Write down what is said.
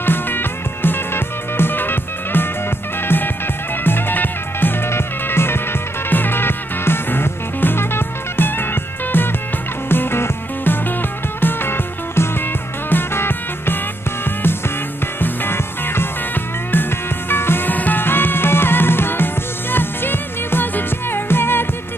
Souped up chimney was a cherry red.